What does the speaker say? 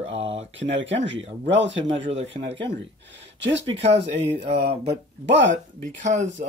Kinetic energy, a relative measure of their kinetic energy. Just because because